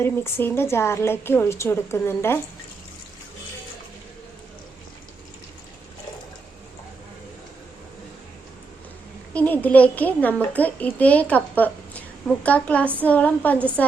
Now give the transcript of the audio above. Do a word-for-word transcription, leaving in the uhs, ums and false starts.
ഒരു മിക്സീന്റെ ജാറിലേക്ക് ഒഴിച്ചു കൊടുക്കുന്നുണ്ട്. ഇനി ഇതിലേക്ക് നമുക്ക് ഇതേ കപ്പ് മുക്കാൽ ഗ്ലാസ്സോളം പഞ്ചസാര.